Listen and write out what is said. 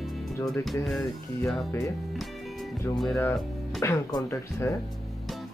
जो देखते हैं कि यहाँ पे जो मेरा कॉन्टैक्ट्स है।